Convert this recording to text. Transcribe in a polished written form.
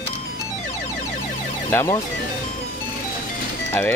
Damos. A ver.